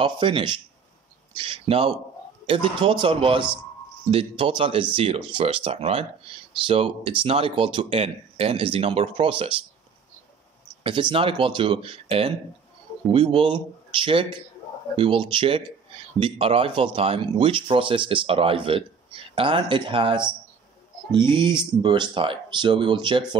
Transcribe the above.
Are finished. Now, if the total is 0 first time, right? So it's not equal to n. N is the number of process. If it's not equal to n, we will check the arrival time, which process is arrived, and it has least burst time. So we will check for